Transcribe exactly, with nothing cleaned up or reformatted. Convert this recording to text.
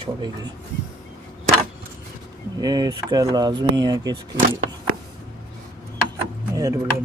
छोड़ेगी। ये इसका लाजमी है कि इसकी एयर।